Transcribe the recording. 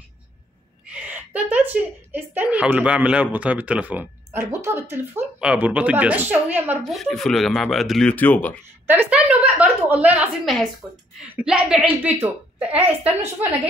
ده تاتش، استني. حاول بقى اعملها اربطها بالتليفون. اربطها بالتليفون؟ آه، برباط الجزمة. وابقى ماشية وهي مربوطة. اقفلوا يا جماعة بقى، ده اليوتيوبر. طب استنوا بقى برضو، والله العظيم ما هسكت. لا بعلبته. استنوا شوفوا أنا جاي.